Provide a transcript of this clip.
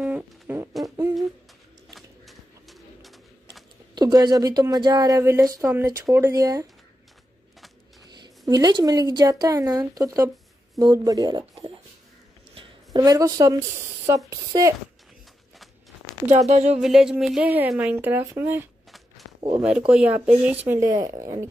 तो गाइस अभी तो मज़ा आ रहा है, विलेज तो हमने छोड़ दिया है। विलेज मिल जाता है ना तो तब बहुत बढ़िया लगता है। और मेरे को सबसे ज़्यादा जो विलेज मिले हैं माइनक्राफ्ट में वो मेरे को यहाँ पे ही मिले हैं, यानी।